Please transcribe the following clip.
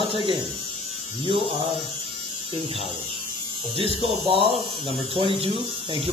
Once again, you are in college. Disco Ball, number 22. Thank you.